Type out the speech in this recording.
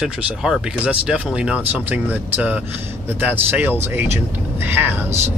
Interests at heart, because that's definitely not something that that sales agent has.